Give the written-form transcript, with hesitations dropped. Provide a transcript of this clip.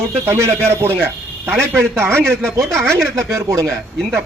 போட்டு தமிழ்ல பேரை போடுங்க, தலைப்பெழுத்து ஆங்கிலத்துல போட்டு ஆங்கிலத்துல பேர் போடுங்க. இந்த